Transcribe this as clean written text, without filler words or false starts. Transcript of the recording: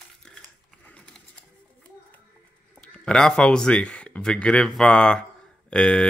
Rafał Zych wygrywa.